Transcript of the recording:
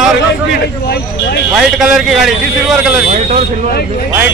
और speed white colour की गाड़ी थी, सिल्वर कलर की, व्हाइट और सिल्वर। व्हाइट।